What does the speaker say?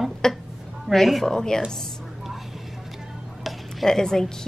Right? Beautiful, yes. That is a